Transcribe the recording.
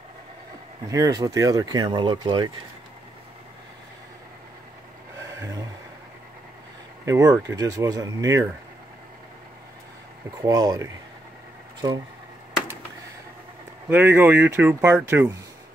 And here's what the other camera looked like. Yeah. It worked, it just wasn't near the quality. So there you go, YouTube, part two.